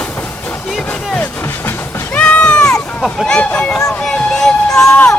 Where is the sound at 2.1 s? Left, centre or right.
Left.